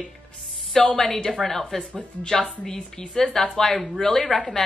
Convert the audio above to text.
So many different outfits with just these pieces. That's why I really recommend.